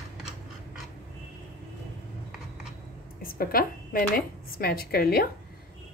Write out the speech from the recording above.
इस प्रकार मैंने स्मैश कर लिया।